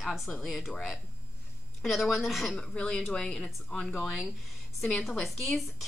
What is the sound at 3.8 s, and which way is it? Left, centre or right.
Speech, left.